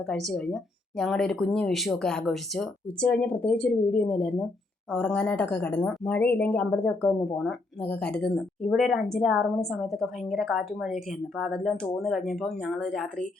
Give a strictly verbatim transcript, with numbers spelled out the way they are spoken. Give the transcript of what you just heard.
കഴിച്ചു കഴിഞ്ഞ് ഞങ്ങളുടെ ഒരു കുഞ്ഞു വിഷുവൊക്കെ ആഘോഷിച്ചു. ഉച്ച കഴിഞ്ഞ് പ്രത്യേകിച്ചൊരു വീഡിയോ ഒന്നുമില്ലായിരുന്നു. ഉറങ്ങാനായിട്ടൊക്കെ കിടന്നു. മഴയില്ലെങ്കിൽ അമ്പലത്തിലൊക്കെ ഒന്ന് പോകണം എന്നൊക്കെ കരുതുന്നു. ഇവിടെ ഒരു അഞ്ചര ആറ് മണി സമയത്തൊക്കെ ഭയങ്കര കാറ്റും മഴയൊക്കെ ആയിരുന്നു. അപ്പോൾ അതെല്ലാം തോന്നു കഴിഞ്ഞപ്പം ഞങ്ങൾ രാത്രി.